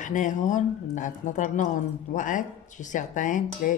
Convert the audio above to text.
هون نطرناهم وقت شي ساعتين.